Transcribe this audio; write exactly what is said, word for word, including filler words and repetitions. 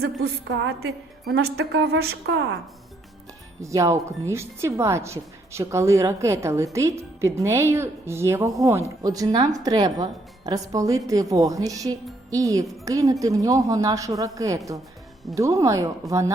Запускати? Вона ж така важка. Я у книжці бачив, що коли ракета летить, під нею є вогонь. Отже, нам треба розпалити вогнище і вкинути в нього нашу ракету. Думаю, вона.